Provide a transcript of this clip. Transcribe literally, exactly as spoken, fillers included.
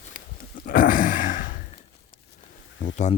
이것도 한.